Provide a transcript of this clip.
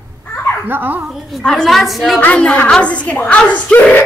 Nuh-uh. I'm not sleeping. I was just kidding. I was just kidding.